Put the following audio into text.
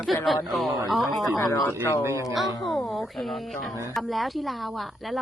ร้อนก่อน อ๋อ ฝีมือตัวเองได้ยังไง โอ้โหโอเค ทำแล้วที่ลาวอ่ะแล้วเรา